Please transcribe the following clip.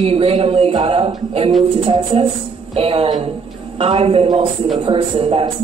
Randomly got up and moved to Texas, and I've been mostly the person that's